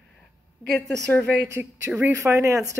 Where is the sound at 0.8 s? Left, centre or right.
Right.